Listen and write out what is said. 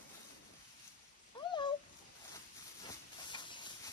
Hallo.